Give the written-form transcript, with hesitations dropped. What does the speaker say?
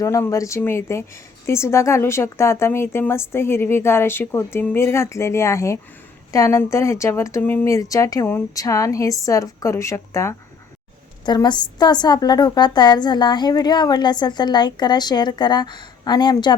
नंबरची मिळते तीसुद्धा घालू शकता. आता मी इथे मस्त हिरवीगार अशी कोथिंबीर घातलेली आहे. त्यानंतर ह्याच्यावर तुम्ही मिरच्या ठेवून छान हे सर्व करू शकता. तर मस्त असा आपला ढोकळा तयार झाला आहे. व्हिडिओ आवडला असेल तर लाईक करा, शेअर करा आणि आमच्या.